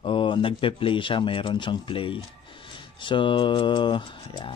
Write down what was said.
O nagpe-play siya, mayroon siyang play. So, yan.